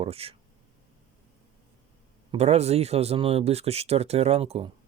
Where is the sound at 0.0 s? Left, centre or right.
Right.